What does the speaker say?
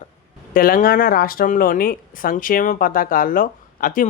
తెలంగాణ రాష్ట్రంలోని సంక్షేమ పథకాల్లో అతి.